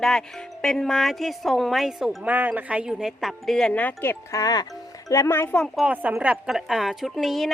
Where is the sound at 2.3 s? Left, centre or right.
Right.